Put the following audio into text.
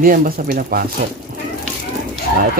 Hindi yan basta pinapasok. Ito.